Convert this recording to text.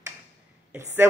It's 7.